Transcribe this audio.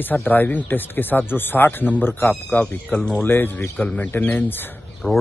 साथ driving test के साथ जो 60 नंबर का आपका vehicle knowledge, vehicle maintenance, road